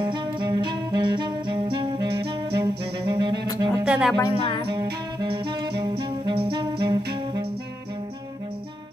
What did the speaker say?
Ota da bai ma.